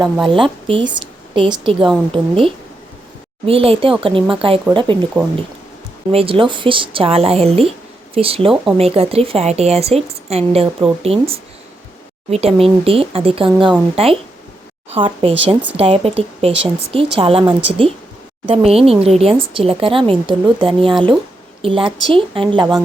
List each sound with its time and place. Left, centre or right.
0.0 s speech: right
6.1 s speech: right